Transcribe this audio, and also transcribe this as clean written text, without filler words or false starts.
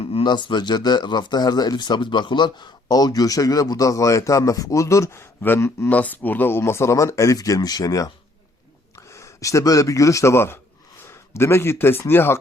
Nas ve cerde rafta her zaman elif sabit bırakıyorlar. O görüşe göre burada gayete mef'uldür ve nas orada olmasına rağmen elif gelmiş yani ya. İşte böyle bir görüş de var. Demek ki tesniye.